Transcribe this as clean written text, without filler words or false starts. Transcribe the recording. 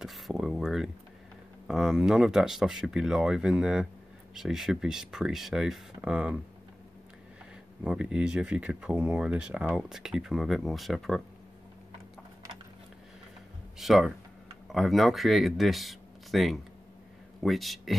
The foil, really. None of that stuff should be live in there, so you should be pretty safe. Might be easier if you could pull more of this out to keep them a bit more separate. So I have now created this thing, which